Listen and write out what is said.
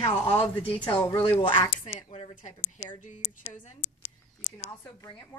How all of the detail really will accent whatever type of hairdo you've chosen. You can also bring it more.